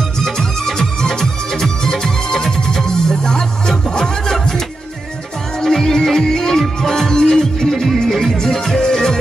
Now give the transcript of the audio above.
रात भर पियले पानी पानी फ्रिज के।